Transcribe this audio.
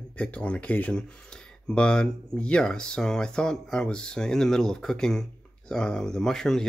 Picked on occasion. But yeah, so I thought I was in the middle of cooking the mushrooms.